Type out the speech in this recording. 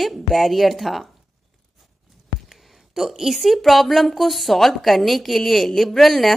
Barrier था। तो इसी प्रॉब्लम को सॉल्व करने के लिए लिबरल।